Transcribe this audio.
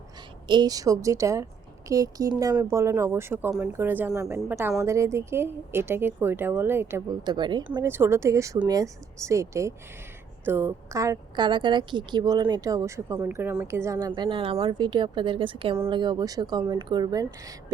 এই সবজিটা কে কী নামে বলেন অবশ্যই কমেন্ট করে জানাবেন। বাট আমাদের এদিকে এটাকে কইটা বলে এটা বলতে পারি, মানে ছোট থেকে শুনে আসছি এটাই। তো কারা কারা কী কী বলেন এটা অবশ্যই কমেন্ট করে আমাকে জানাবেন। আর আমার ভিডিও আপনাদের কাছে কেমন লাগে অবশ্যই কমেন্ট করবেন।